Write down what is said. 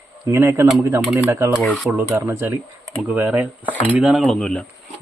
ഇങ്ങനെയൊക്കെ നമുക്ക് ചമ്മന്തി ഉണ്ടാക്കാനുള്ള വകുപ്പുള്ളൂ. കാരണം വെച്ചാൽ നമുക്ക് വേറെ സംവിധാനങ്ങളൊന്നുമില്ല.